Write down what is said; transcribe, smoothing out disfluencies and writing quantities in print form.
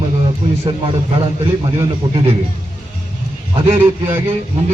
Acquisition ಮಾಡೋದು ಬೇಡ ಅಂತೇಳಿ ಮನವಿಯನ್ನು ಕೊಟ್ಟಿದ್ದೀವಿ. ಅದೇ ರೀತಿಯಾಗಿ ಮುಂದಿನ.